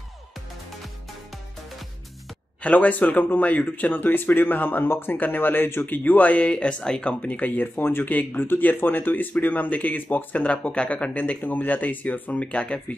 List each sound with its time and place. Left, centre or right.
2.6 s speech: left
6.5 s speech: centre
7.2 s speech: left